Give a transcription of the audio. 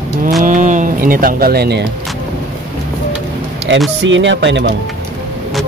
Ini tanggalnya ini ya. MC ini apa ini, Bang?